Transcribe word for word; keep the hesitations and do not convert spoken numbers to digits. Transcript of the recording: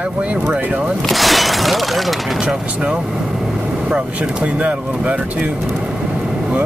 Driveway right on. Oh, there goes a big chunk of snow. Probably should have cleaned that a little better too. But